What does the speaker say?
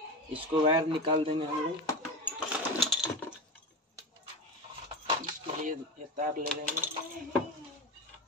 इसको वायर निकाल देंगे हम लोग। इसके लिए ये तार ले लेंगे।